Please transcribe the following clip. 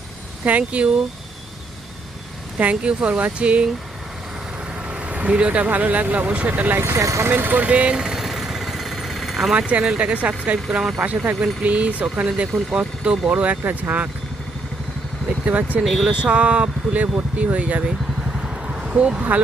Thank you, thank you for watching. ভিডিওটা ভালো লাগলে অবশ্যই একটা like, share, comment করবেন। আমার চ্যানেলটাকে সাবস্ক্রাইব করে আমার পাশে থাকবেন প্লিজ। ওখানে দেখুন কত বড় একটা ঝাঁক দেখতে পাচ্ছেন, এগুলো সব ফুলে ভর্তি হয়ে যাবে। খুব ভালো।